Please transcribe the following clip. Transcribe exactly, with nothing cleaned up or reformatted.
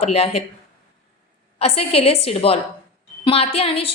वापरले आहेत. असे केले सीडबॉल. माती आणि.